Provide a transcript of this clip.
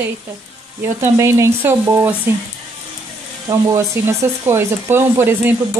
E eu também nem sou boa assim, tão boa assim nessas coisas. Pão, por exemplo,